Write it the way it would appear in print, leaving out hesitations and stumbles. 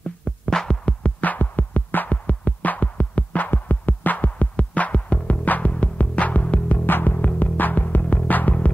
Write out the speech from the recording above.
(no speech)